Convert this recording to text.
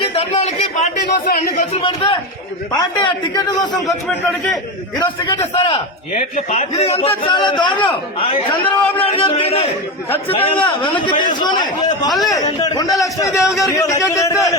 ధర్నాలకి party కోసం అన్ని ఖర్చులు పెడితే పార్టీ ఆ టికెట్ కోసం ఖర్చు పెట్టడానికి ఈరోజు టికెట్ ఇస్తారా? ఇది అంతా చాలా దారుణం. చంద్రబాబు నాయుడు గారు దీన్ని ఖచ్చితంగా వెనక్కి తీసుకొని మళ్ళీ గుండ లక్ష్మీదేవి గారికి టికెట్ ఇస్తే.